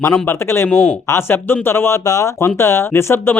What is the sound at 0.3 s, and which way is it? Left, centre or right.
Speech, left.